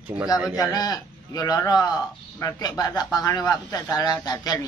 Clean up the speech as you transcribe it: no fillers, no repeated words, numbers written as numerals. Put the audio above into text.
Cuman hanya ya lara mletik Pak tak pangane wak pitik salah jajan.